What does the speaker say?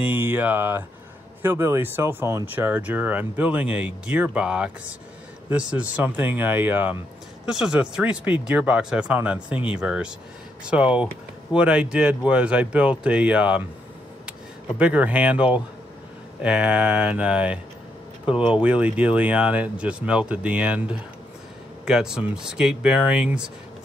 The Hillbilly cell phone charger. I'm building a gearbox. This is something this is a 3-speed gearbox I found on Thingiverse. So what I did was I built a bigger handle, and I put a little wheelie dealie on it and just melted the end. Got some skate bearings.